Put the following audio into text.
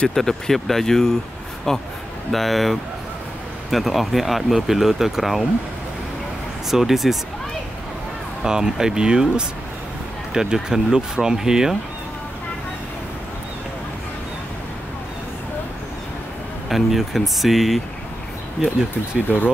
ជាទិដ្ឋភាពដែលយូអូដែលអ្នកទាំងអស់គ្នាអាចមើលពីលើទៅក្រោម។ So this is a views that you can look from here, and you can see, yeah, you can see the road.